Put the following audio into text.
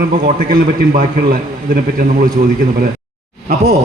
പറയുമ്പോൾ കോട്ടക്കലിനെ പറ്റിയും ബാക്കിയുള്ള ഇതിനെപ്പറ്റിയും നമ്മൾ ചോദിക്കുന്ന പോലെ. അപ്പോൾ